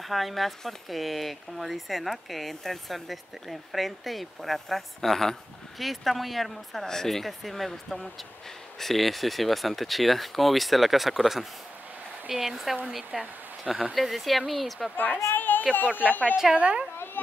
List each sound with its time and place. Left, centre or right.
0.1 s speech: centre
13.9 s speech: centre
15.0 s a sound: left
16.1 s a woman's voice: left
16.5 s a woman's voice: right
16.9 s a sound: left